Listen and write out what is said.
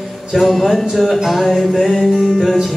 交换着暧昧的情。